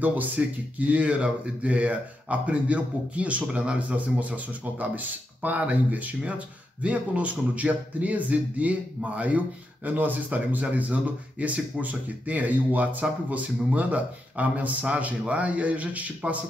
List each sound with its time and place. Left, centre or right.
0.4 s speech: right
10.6 s a man's voice: right